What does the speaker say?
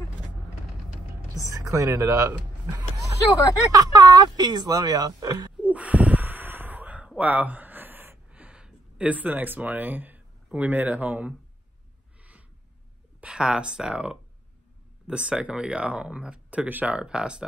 Just cleaning it up. Sure. Peace, love y'all. Wow. It's the next morning. We made it home. Passed out the second we got home. I took a shower, passed out.